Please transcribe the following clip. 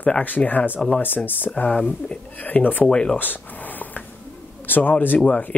That actually has a license, for weight loss. So how does it work?